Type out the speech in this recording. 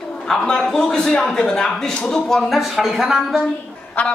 আপনার কোনো কিছুই আনতে হবে না, আপনি শুধু পণ্যের শাড়িখানা আনবেন আর।